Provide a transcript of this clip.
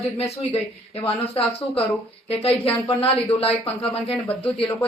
જ મેં સૂઈ ગઈ કે વાનો સ્ટાફ શું કરું કે કંઈ ધ્યાન પર ના લીધું, લાઇટ પંખા બંધ કરીને બધું જ એ લોકો.